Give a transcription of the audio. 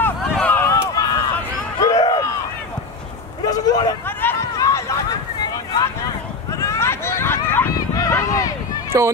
Get in! He doesn't want it! Oh,